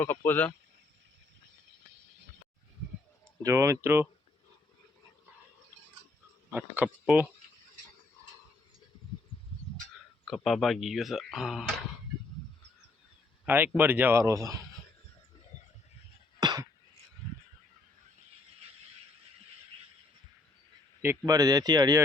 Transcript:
ખપ્પો છે. જુઓ મિત્રો, આ ખપ્પો કપા ભાગી ગયો છે. હા, આ એક બરજાવાળો છે. એક બરજાથી અડી.